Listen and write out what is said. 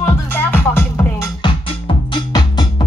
World is that fucking thing?